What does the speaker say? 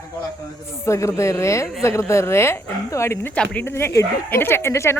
സഹൃദയരെ, സഹൃദയരെ, എന്തുവാടി ഇന്ന് ചപ്പിട്ടിട്ട് എന്റെ ചേട്ടൻ.